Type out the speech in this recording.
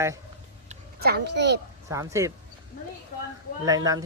30 30แรงดัน